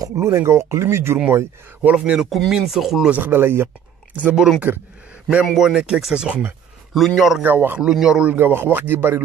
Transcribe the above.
Lu ne nga wax, li muy jur mooy wolof nee na ku miin sa xulloo sax da lay yeb. Gis na borom kër, même boo nekkee ak sa soxna, lu ñor nga wax, lu ñorul nga wax, wax ji bari.